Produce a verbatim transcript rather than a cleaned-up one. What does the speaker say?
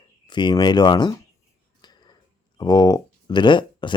ഫീമെയിലുമാണ്. അപ്പോൾ ഇതിൽ.